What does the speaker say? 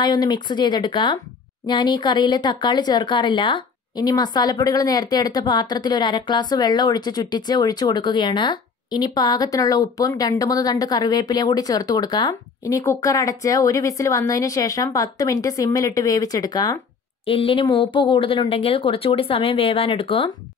ഒന്ന് മിക്സ് ചെയ്തെടുക്കാം. ഞാൻ ഈ കറിയിൽ തക്കാളി ചേർക്കാറില്ല. ഇനി മസാലപ്പൊടികൾ നേരത്തെ എടുത്ത പാത്രത്തിൽ ഒരു അര ഗ്ലാസ് വെള്ളം ഒഴിച്ച് ചുറ്റിച്ച് ഒഴിച്ചു കൊടുക്കുകയാണ്. ഇനി പാകത്തിനുള്ള ഉപ്പും 2-3 തണ്ട് കറിവേപ്പിലയും കൂടി ചേർത്ത് കൊടുക്കാം. ഇനി കുക്കർ അടച്ച് ഒരു വിസിൽ വന്നതിന് ശേഷം 10 മിനിറ്റ് സിമ്മിലിട്ട് വേവിച്ചെടുക്കാം. എല്ലിന് മൂപ്പ് കൂടുതലുണ്ടെങ്കിൽ കുറച്ചുകൂടി സമയം വേവാനെടുക്കും.